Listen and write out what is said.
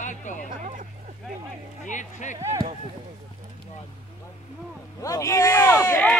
Nie czekaj.